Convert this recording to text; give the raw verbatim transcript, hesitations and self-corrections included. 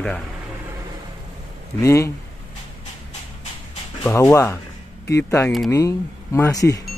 Ini bahwa kita ini masih.